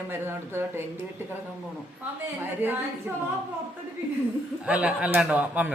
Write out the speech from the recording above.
വരുന്നിടത്ത് ടെന്റ് കെട്ടി കിടക്കാൻ പോണു. അല്ലാണ്ട് മമ്മി.